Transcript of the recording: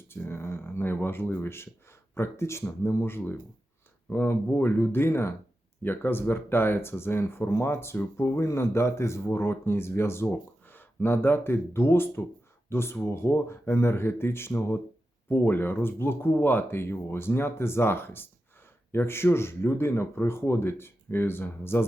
Найважливіше, практично неможливо. Бо людина, яка звертається за інформацією, повинна дати зворотній зв'язок, надати доступ до свого енергетичного поля, розблокувати його, зняти захист. Якщо ж людина приходить за